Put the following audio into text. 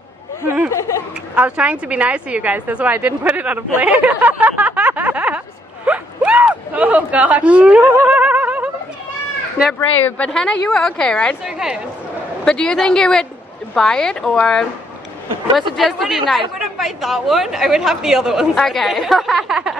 I was trying to be nice to you guys, that's why I didn't put it on a plate. Oh gosh. They're brave, but Hannah, you were okay, right? It's okay. But do you think you would buy it, or was it just to be nice? I wouldn't buy that one. I would have the other ones. Okay.